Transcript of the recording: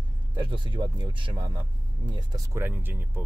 Też dosyć ładnie utrzymana. Nie jest ta skóra nigdzie nie